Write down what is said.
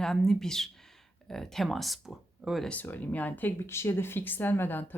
Önemli bir temas bu. Öyle söyleyeyim. Yani tek bir kişiye de fixlenmeden tabii.